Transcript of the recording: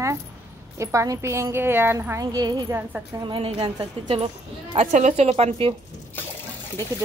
ये पानी पियेंगे या नहाएंगे यही जान सकते हैं, मैं नहीं जान सकती। चलो अच्छा चलो चलो पानी पियो। देखिए।